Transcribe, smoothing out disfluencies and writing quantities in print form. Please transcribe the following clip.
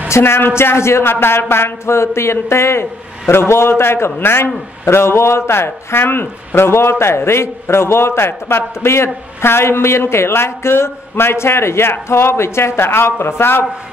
ឆ្នាំចាស់យើងអត់ដែលបានធ្វើទានទេ រវល់តែកំណាញ់ រវល់តែធំ រវល់តែរិះ រវល់តែត្បិតត្បៀត ហើយមានកិលេសគឺមច្ឆរិយធម៌វាចេះតែអោបក្រសោប។